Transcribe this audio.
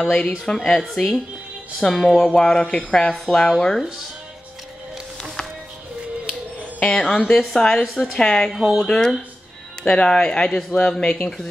Ladies from Etsy. Some more Wild Orchid Craft flowers. And on this side is the tag holder that I just love making because